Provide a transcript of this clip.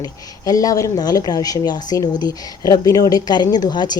എല്ലാവരും 4 പ്രാവശ്യം യാസീൻ ഓതി റബ്ബിനോട് കരഞ്ഞു ദുആ.